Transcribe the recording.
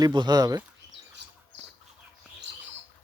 বোঝা যাবে।